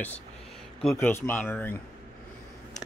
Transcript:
Glucose monitoring.